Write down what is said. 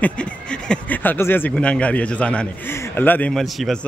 هغه سیاسي ګناهګار یې چې ځانانه الله دې مل شي بس.